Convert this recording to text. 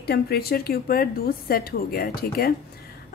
Temperature के ऊपर दूध सेट हो गया है, ठीक है।